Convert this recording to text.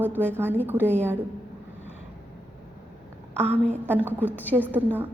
భావోద్వేగానికి గురయ్యాడు. ఆమె తనకు గుర్తు చేస్తున్న.